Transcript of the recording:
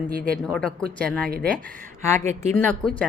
ಬಂದಿದೆ. ನೋಡೋಕ್ಕೂ ಚೆನ್ನಾಗಿದೆ, ಹಾಗೆ ತಿನ್ನೋಕ್ಕೂ.